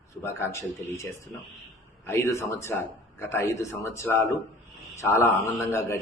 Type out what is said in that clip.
శుభాకాంక్షలు తెలియజేస్తున్నాం. 5 సంవత్సరాలు, గత 5 సంవత్సరాలు చాలా ఆనందంగా.